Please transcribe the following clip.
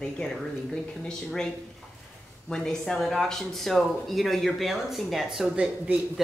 They get a really good commission rate when they sell at auction. So, you know, you're balancing that. So the